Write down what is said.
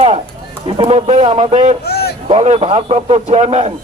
ইতিমধ্যে আমাদের দলের ভারপ্রাপ্ত চেয়ারম্যান।